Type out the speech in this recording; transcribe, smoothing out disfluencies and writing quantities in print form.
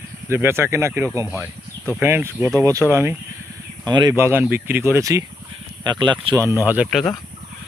যে বেচা কেনা কীরকম হয়। তো ফ্রেন্ডস, গত বছর আমি আমার এই বাগান বিক্রি করেছি 1,54,000 টাকা।